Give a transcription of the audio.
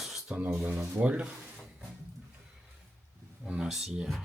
Встановлено бойлер. У нас є.